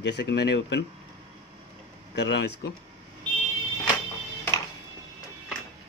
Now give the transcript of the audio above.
जैसे कि मैंने ओपन कर रहा हूँ इसको।